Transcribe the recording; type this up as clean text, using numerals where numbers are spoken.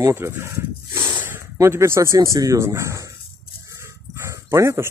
Смотрят. Ну, а теперь совсем серьезно. Понятно, что